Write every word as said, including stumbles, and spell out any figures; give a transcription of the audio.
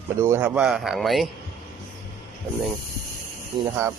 มาดูกันครับว่าห่างไหม แป๊บนึง นี่นะครับ